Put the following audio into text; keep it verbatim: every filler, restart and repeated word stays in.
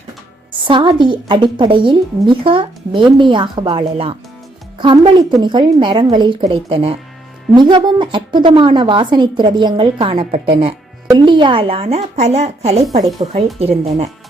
சாதி அடிப்படையில் மிக மேன்மையாக வாழலாம். கம்பளி துணிகள் மரங்களில் கிடைத்தன. மிகவும் அற்புதமான வாசனை திரவியங்கள் காணப்பட்டன. வெள்ளியாலான பல கலைப்படைப்புகள் இருந்தன.